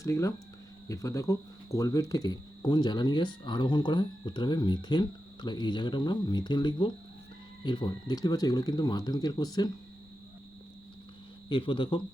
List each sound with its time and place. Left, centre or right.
0.0 s speech: centre
11.4 s speech: centre